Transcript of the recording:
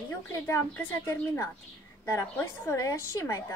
Eu credeam că s-a terminat, dar apoi sfărăia și mai tare.